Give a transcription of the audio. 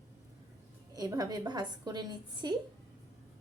এভাবে ভাঁজ করে নিচ্ছি।